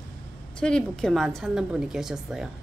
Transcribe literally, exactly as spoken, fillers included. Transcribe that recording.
체리 부케만 찾는 분이 계셨어요.